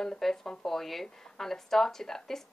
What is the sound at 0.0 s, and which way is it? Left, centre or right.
Speech, centre.